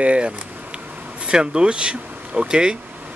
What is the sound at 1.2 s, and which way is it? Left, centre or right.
Speech, right.